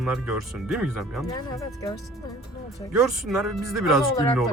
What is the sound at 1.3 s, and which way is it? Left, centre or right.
Speech, centre.